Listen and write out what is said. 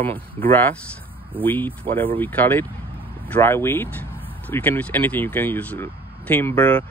Grass, wheat, whatever we call it, dry wheat. You can use anything. You can use timber.